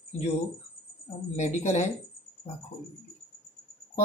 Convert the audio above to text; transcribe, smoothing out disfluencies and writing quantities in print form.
जो मेडिकल है वह खोल देंगे।